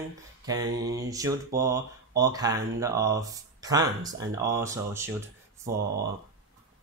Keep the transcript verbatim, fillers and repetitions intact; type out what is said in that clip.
Can suitable all kind of plants and also shoot for.